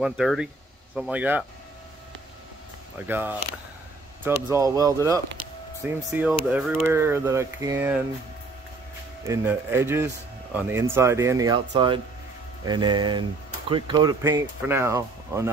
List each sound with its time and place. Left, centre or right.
0.0 s speech: centre
3.1 s speech: centre
4.5 s speech: centre
9.2 s speech: centre